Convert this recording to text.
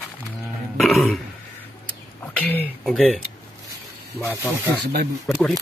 Okay. Okay. Ma tor ka.